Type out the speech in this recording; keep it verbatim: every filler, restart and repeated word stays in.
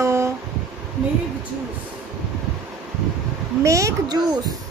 Make juice. Make juice.